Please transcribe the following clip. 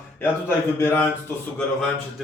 Ja tutaj wybierając to sugerowałem się tym.